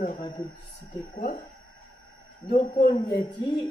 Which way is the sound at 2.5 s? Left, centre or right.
Left.